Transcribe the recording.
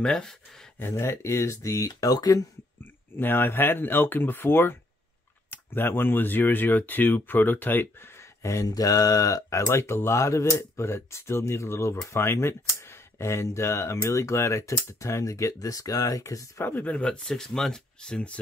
MF, and that is the Elken. Now, I've had an Elken before. That one was 002 prototype, and I liked a lot of it, but I still need a little refinement. And I'm really glad I took the time to get this guy, because it's probably been about 6 months since